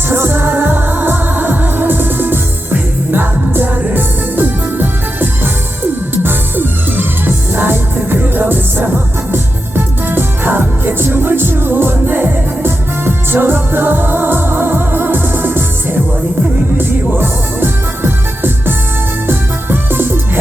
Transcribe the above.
첫사랑 그 남자를 나이트클럽에서 함께 춤을 추었네. 철없던 세월이 그리워.